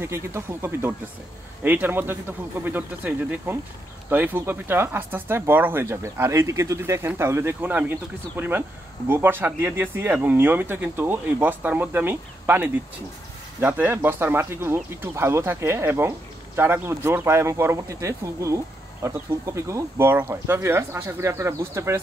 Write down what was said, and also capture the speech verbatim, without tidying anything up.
থেকে কিন্তু ফুলকপি ধরতেছে, এইটার মধ্যে কিন্তু ফুলকপি ধরতেছে, এই যে দেখুন। তো এই ফুলকপিটা আস্তে আস্তে বড় হয়ে যাবে। আর এইদিকে যদি দেখেন তাহলে দেখুন আমি কিন্তু কিছু পরিমাণ গোবর সার দিয়ে দিয়েছি এবং নিয়মিত কিন্তু এই বস্তার মধ্যে আমি পানি দিচ্ছি, যাতে বস্তার মাটিগুলো একটু ভালো থাকে এবং চারাগুলো জোর পায় এবং পরবর্তীতে ফুলগুলো অর্থাৎ ফুলকপিগুলো বড় হয়। তো ভিউয়ার্স, আশা করি আপনারা বুঝতে পেরেছেন।